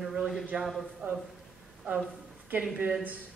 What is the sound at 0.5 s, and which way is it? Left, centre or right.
Speech, right.